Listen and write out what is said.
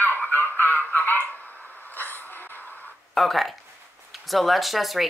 Okay, so let's just